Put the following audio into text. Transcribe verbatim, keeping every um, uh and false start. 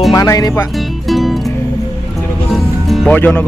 Mana ini, Pak? Bojonegoro.